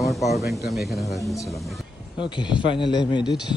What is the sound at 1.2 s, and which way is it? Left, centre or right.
Speech, centre.